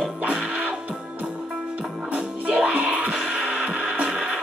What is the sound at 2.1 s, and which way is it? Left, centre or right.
Music, centre.